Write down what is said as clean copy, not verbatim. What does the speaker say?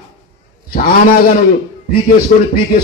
చాలాగా నువ్వు పీకేసుకొని.